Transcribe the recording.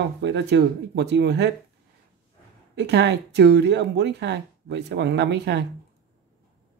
Vậy ta trừ x1 trừ x1 hết. X2 trừ đi âm 4x2, vậy sẽ bằng 5x2.